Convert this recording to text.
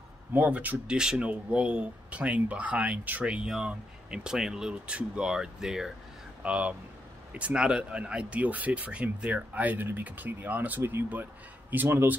More of a traditional role playing behind Trae Young and playing a little two guard there. It's not an ideal fit for him there either, to be completely honest with you, but he's one of those